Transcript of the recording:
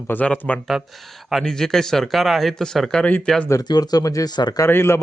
बाजारात मांडतात आणि जे काही सरकार आहे तर सरकारही त्याच धर्तीवरचं, म्हणजे सरकारही.